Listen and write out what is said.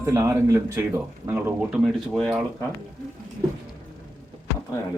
ആരെങ്കിലും ചെയ്തോ? നിങ്ങളുടെ വോട്ട് മേടിച്ചു പോയ ആൾക്കാർ അത്ര.